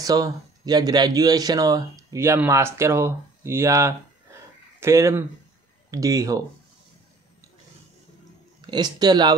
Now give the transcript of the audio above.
हो या ग्रेजुएशन हो या मास्टर हो या फिर डी हो। इसके अलावा।